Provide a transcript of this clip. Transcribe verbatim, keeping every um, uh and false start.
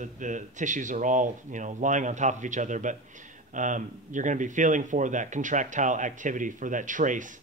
The, the tissues are all, you know, lying on top of each other, but um, you're gonna be feeling for that contractile activity, for that trace.